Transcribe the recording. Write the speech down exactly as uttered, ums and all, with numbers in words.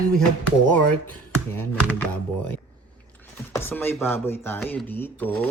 And we have pork. Ayan, may baboy. So may baboy tayo dito.